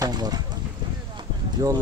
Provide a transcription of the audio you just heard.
Var. Yol.